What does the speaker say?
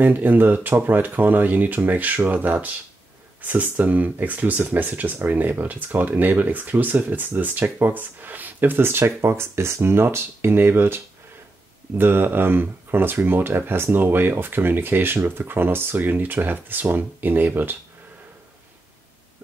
And in the top right corner, you need to make sure that system exclusive messages are enabled. It's called enable exclusive. It's this checkbox. If this checkbox is not enabled, the Chronos Remote app has no way of communication with the Chronos, so you need to have this one enabled.